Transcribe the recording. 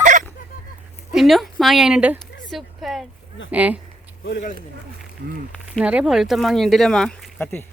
പിന്നെ മാങ്ങ അതിനുണ്ട്. സൂപ്പർ. നിറയെ പഴുത്ത മാങ്ങ ഉണ്ടല്ലേ മാ? കത്തി.